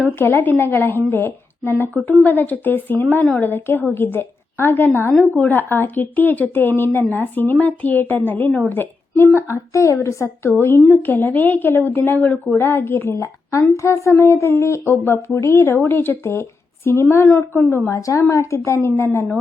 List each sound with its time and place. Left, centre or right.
0.2 s a woman's voice: left
1.9 s a woman's voice: left
9.5 s speech: left
10.5 s a woman's voice: centre
11.0 s a woman's voice: left
13.2 s a woman's voice: left
17.8 s a woman's voice: left